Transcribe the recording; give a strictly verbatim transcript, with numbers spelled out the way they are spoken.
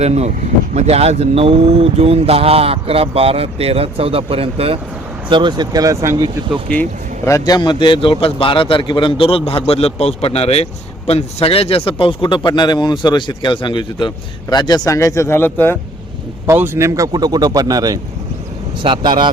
म्हणजे आज नऊ जून, दहा, अकरा, बारा, तेरा, चौदापर्यंत सर्व शेतकऱ्याला सांगू इच्छितो की राज्यामध्ये जवळपास बारा तारखेपर्यंत दररोज भाग बदलत पाऊस पडणार आहे. पण सगळ्यात जास्त पाऊस कुठं पडणार आहे म्हणून सर्व शेतकऱ्याला सांगू इच्छितो. राज्यात सांगायचं झालं तर पाऊस नेमका कुठं कुठं पडणार आहे? सातारा.